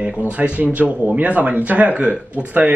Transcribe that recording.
この最新情報を皆様にいち早くお伝え。